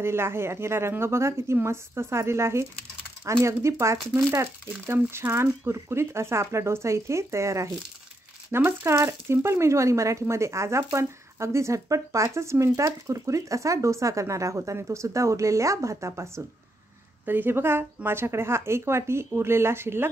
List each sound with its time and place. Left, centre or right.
0.0 s speech: right
17.3 s speech: right